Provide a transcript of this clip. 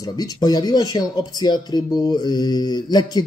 Zrobić. Pojawiła się opcja trybu lekkiego.